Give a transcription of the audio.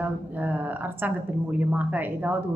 அரசாங்கத்தின் மூலியமாக ஏதாவது.